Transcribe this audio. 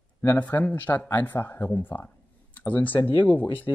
In einer fremden Stadt einfach herumfahren. Also in San Diego, wo ich lebe,